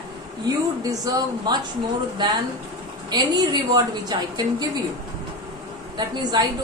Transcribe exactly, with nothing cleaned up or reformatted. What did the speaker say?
You deserve much more than any reward which I can give you. That means I don't.